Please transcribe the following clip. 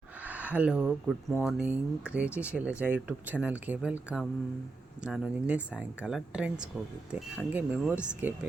Hello, good morning. Crazy Shailaja YouTube ಚಾನಲ್ಗೆ welcome. ನಾನು ನಿನ್ನೆ ಸಾಯಂಕಾಲ ಟ್ರೆಂಡ್ಸ್ಗೆ ಹೋಗಿದ್ದೆ. ಹಾಗೆ ಮೆಮೊರೀಸ್ಗೆ.